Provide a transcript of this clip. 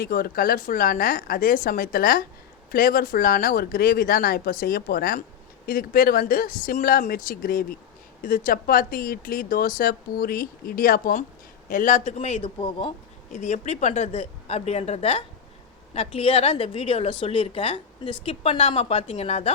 இன்றைக்கி ஒரு கலர்ஃபுல்லான அதே சமயத்தில் ஃப்ளேவர்ஃபுல்லான ஒரு கிரேவி தான் நான் இப்போ செய்ய போகிறேன். இதுக்கு பேர் வந்து சிம்லா மிர்ச்சி கிரேவி. இது சப்பாத்தி, இட்லி, தோசை, பூரி, இடியாப்பம் எல்லாத்துக்குமே இது போகும். இது எப்படி பண்ணுறது அப்படின்றத நான் கிளியராக இந்த வீடியோவில் சொல்லியிருக்கேன். இந்த ஸ்கிப் பண்ணாமல் பார்த்தீங்கன்னா தான்.